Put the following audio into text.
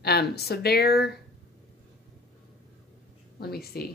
So there, let me see.